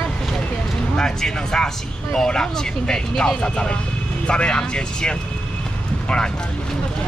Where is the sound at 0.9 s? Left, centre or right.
Centre.